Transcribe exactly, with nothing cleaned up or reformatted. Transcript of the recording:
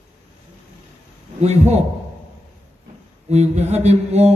We hope we will be having more.